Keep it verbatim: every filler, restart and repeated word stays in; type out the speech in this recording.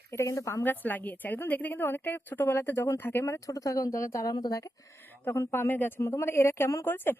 এটা কিন্তু পাম গাছ লাগিয়েছে। একদম দেখতে কিন্তু অনেকটাই ছোটবেলাতে যখন থাকে, মানে ছোট থাকে, যখন চারার মতো থাকে, তখন পামের গাছের মতো। মানে এরা কেমন করেছে।